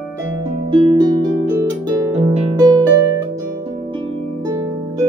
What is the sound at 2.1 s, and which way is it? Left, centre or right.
Music, right.